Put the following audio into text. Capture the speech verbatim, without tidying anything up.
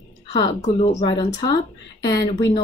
hot glue right on top, and we know.